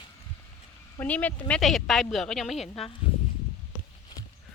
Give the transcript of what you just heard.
วันนี้แม้แต่เห็ดตายเบื่อก็ยังไม่เห็นค่ะ